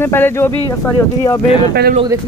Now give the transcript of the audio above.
पहले जो भी अफतारी होती थी, अब पहले लोग देख।